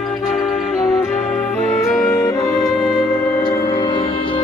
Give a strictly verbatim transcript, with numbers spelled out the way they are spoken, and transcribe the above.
(no speech)